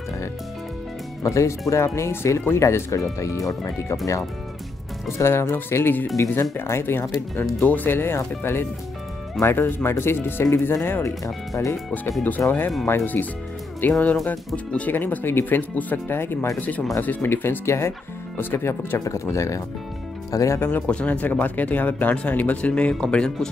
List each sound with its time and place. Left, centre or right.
1.2 s speech: left
5.1 s speech: left
9.4 s speech: left
12.4 s speech: left
15.0 s speech: left
16.5 s speech: left
18.9 s speech: left
20.5 s speech: left
20.8 s speech: left